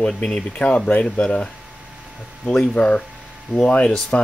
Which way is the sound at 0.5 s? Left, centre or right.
Left.